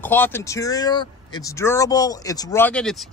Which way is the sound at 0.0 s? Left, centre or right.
Centre.